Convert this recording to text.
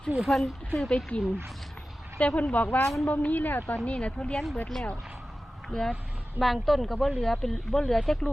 ซื้อเพิ่นซื้อไปกิน แต่เพิ่นบอกว่ามันบ่มีแล้วตอนนี้นะทุเรียนเบิดแล้ว เหลือบางต้นก็บ่เหลือเป็นบ่เหลือจักลูก